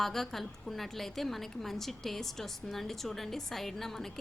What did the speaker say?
బాగా కలుపుకున్నట్లయితే మనకి మంచి టేస్ట్ వస్తుందండి. చూడండి, సైడ్న మనకి.